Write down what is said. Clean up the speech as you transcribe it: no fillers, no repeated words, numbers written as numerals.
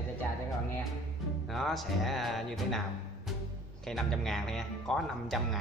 Cha cha cho các bạn nghe nó sẽ như thế nào. Cây 500 ngàn thôi nha, có 500 ngàn.